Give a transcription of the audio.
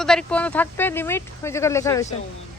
তারিখ পর্যন্ত থাকবে লিমিট, ওই জায়গায় লেখা রয়েছে।